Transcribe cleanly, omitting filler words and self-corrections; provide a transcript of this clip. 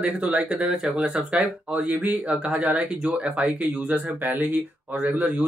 देखे तो लाइक कर देना, चैनल को सब्सक्राइब। और ये भी कहा जा रहा है कि जो FI के यूजर्स हैं पहले ही और रेगुलर।